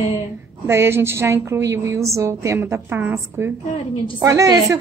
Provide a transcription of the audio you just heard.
Daí a gente já incluiu e usou o tema da Páscoa. Carinha de Olha esse.